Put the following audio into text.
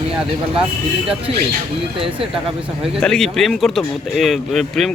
আমি আর এবার লাস্ট দিল্লি যাচ্ছি, দিল্লিতে এসে টাকা পয়সা হয়ে গেছে। তাহলে কি প্রেম করতো? প্রেম।